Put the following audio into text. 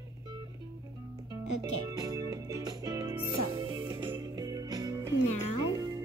Okay, so now.